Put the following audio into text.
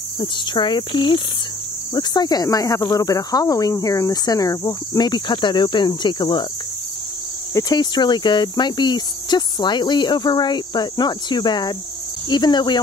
Let's try a piece. Looks like it might have a little bit of hollowing here in the center. We'll maybe cut that open and take a look. It tastes really good. Might be just slightly overripe, but not too bad. Even though we